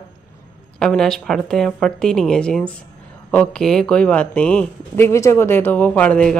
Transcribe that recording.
अविनाश फाड़ते हैं, फटती नहीं है जीन्स। ओके कोई बात नहीं, दिग्विजय को दे दो, वो फाड़ देगा।